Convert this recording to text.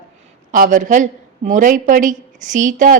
அவர்கள் முறைப்படி சீதா.